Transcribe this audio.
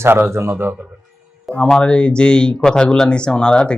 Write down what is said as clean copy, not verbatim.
সারার জন্য দোয়া করবেন। আমার এই যেই কথাগুলো নিচে ওনারা, ঠিক।